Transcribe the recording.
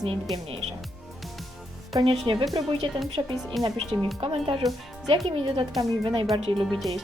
Z niej dwie mniejsze. Koniecznie wypróbujcie ten przepis i napiszcie mi w komentarzu, z jakimi dodatkami Wy najbardziej lubicie jeść.